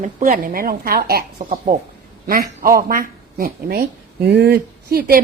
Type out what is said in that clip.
มันเปื้อนเห็นไหมรองเท้าแอะสกปรกมาออกมาเนี่ยเห็นไหมเฮ้ยขี้เต็ม